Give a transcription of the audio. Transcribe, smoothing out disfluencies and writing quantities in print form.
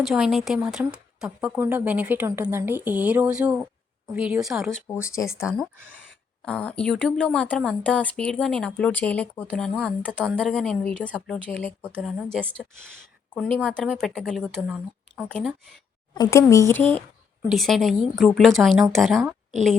Join అయితే మాత్రం తప్పకుండా బెనిఫిట్ ఉంటుందండి. ఏ రోజు వీడియోస్ ఆ రోజు పోస్ట్ చేస్తాను. యూట్యూబ్లో మాత్రం అంత స్పీడ్గా నేను అప్లోడ్ చేయలేకపోతున్నాను, అంత తొందరగా నేను వీడియోస్ అప్లోడ్ చేయలేకపోతున్నాను. జస్ట్ కొన్ని మాత్రమే పెట్టగలుగుతున్నాను. ఓకేనా? అయితే మీరే డిసైడ్ అయ్యి గ్రూప్లో జాయిన్ అవుతారా?